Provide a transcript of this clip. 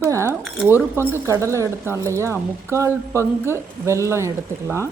இப்போ ஒரு பங்கு கடலை எடுத்தோம் இல்லையா, 3/4 பங்கு வெல்லம் எடுத்துக்கலாம்.